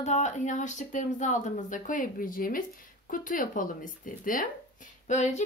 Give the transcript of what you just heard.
Daha yine harçlıklarımızı aldığımızda koyabileceğimiz kutu yapalım istedim. Böylece